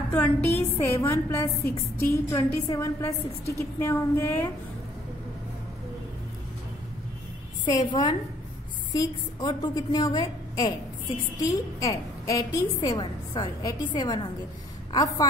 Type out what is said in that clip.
27 plus 60, 27 plus 60 कितने होंगे? 7, 6 और 2 कितने हो गए? 8, 68, 87, सॉरी 87 होंगे। अब।